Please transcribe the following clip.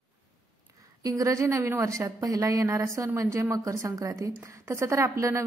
इंग्रजी नवीन वर्षात पहिला येणारा सण म्हणजे मकर संक्रांती. तसं तर आपलं नवीन.